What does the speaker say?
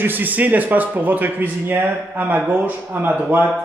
Juste ici, l'espace pour votre cuisinière, à ma gauche, à ma droite.